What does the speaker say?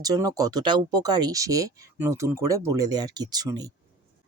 জন্য কতটা উপকারী সে নতুন করে বলে দেওয়ার কিচ্ছু নেই।